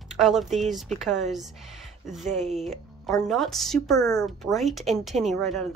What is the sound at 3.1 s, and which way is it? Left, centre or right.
Speech, centre.